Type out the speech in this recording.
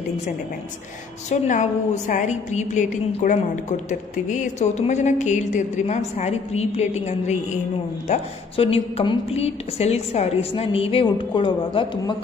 Weddings and events. So ನಾವು sari pre plating ಕೂಡ ಮಾಡಿಕೊಡ್ತಿರ್ತೀವಿ. So ತುಂಬ ಜನ ಕೇಳ್ತಿರ್ತೀರಿ, ma'am, sari pre plating ಅಂದರೆ ಏನು ಅಂತ. ಸೊ ನೀವು ಕಂಪ್ಲೀಟ್ ಸಿಲ್ಕ್ ಸ್ಯಾರೀಸ್ನ ನೀವೇ ಉಟ್ಕೊಳ್ಳೋವಾಗ ತುಂಬ.